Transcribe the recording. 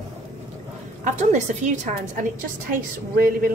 I've done this a few times and it just tastes really, really